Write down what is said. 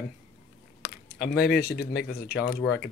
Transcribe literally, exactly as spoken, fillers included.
Uh, maybe I should make this a challenge where I could.